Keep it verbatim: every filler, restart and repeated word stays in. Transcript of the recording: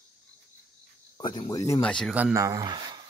어디 멀리 마실 갔나?